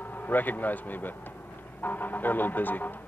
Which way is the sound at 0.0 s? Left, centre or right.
Left.